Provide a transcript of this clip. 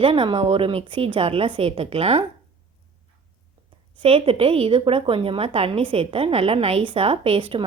இதை நம்ம ஒரு மிக்சி ஜாரில் சேர்த்துக்கலாம். சேர்த்துட்டு இது கூட கொஞ்சமாக தண்ணி சேர்த்து நல்லா நைஸாக பேஸ்ட்டு.